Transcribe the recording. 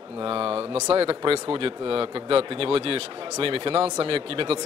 На сайтах происходит, когда ты не владеешь своими финансами, какими-то.